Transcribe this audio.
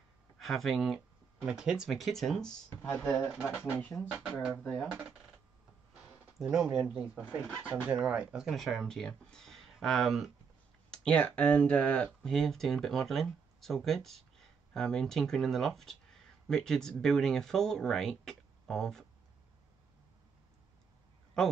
Having my kids, my kittens, had their vaccinations wherever they are. They're normally underneath my feet, so I'm doing alright. I was going to show them to you. Yeah, and here doing a bit of modelling. It's all good. I'm tinkering in the loft. Richard's building a full rake of... Oh,